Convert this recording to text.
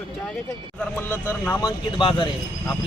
बाजार म्हणलं तर नामांकित बाजार आहे आपल्या.